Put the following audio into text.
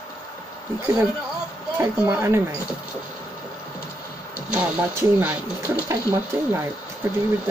He could have taken my enemy. No, my teammate. He could have taken my teammate because he was